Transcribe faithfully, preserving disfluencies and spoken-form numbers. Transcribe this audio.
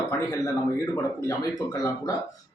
பணிகளில் நம்ம ஈடுபடக்கூடிய அமைப்புக்கெல்லாம் கூட.